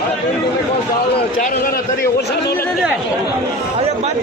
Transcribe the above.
4000 તરી ઓછા.